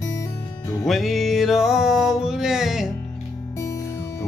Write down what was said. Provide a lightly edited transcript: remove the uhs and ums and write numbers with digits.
The way it all would end. The